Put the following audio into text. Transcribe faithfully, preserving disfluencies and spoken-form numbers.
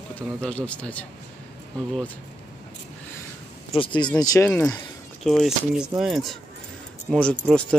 Вот она должна встать. Вот. Просто изначально, кто если не знает, может просто.